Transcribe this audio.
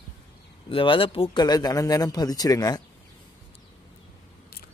இதில் வர பூக்களை தினம் தினம் பதிச்சிடுங்க.